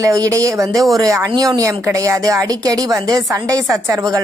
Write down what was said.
இடையே வந்து ஒரு அந்யோன்யம் கிடையாது. அடிக்கடி வந்து சண்டை சச்சரவுகள்.